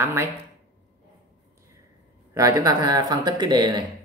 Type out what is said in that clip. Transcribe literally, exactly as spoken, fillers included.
Mét. Rồi chúng ta phân tích cái đề này.